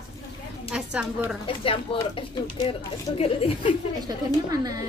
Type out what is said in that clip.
Es campur. Es campur, es doger, es doger. Es dogernya mana?